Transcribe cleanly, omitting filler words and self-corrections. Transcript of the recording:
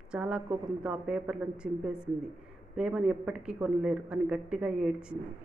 చాలా కోపంతో ఆ పేపర్లను చింపేసింది. ప్రేమని ఎప్పటికీ కొనలేరు అని గట్టిగా ఏడ్చింది.